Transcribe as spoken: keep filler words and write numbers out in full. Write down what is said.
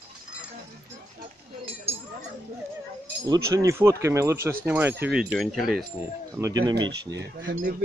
Лучше не фотками, лучше снимайте видео, интереснее, оно динамичнее.